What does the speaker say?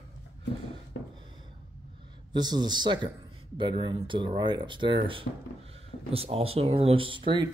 This is the second bedroom to the right upstairs. This also overlooks the street.